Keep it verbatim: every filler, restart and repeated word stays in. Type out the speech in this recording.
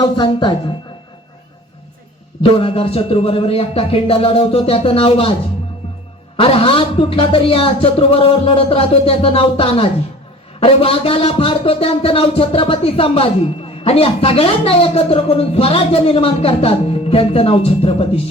संताजी. दोन हजार शत्रू बरोबर एकटा खिंड लढवतो, त्याचं नाव बाजी. अरे हात तुटला तरी या शत्रू बरोबर लढत राहतो, त्याचं नाव तानाजी. अरे वाघाला फाडतो, त्यांचं नाव छत्रपती संभाजी. आणि या सगळ्यांना एकत्र करून स्वराज्य निर्माण करतात, त्यांचं नाव छत्रपती.